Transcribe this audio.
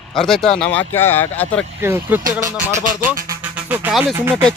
ಅರ್ಥ ಆಯ್ತಾ? ನಾವು ಆ ಥರ ಕೃತ್ಯಗಳನ್ನು ಮಾಡಬಾರ್ದು. ಸೊ ಖಾಲಿ ಸುಮ್ಮನೆ ಟಚ್.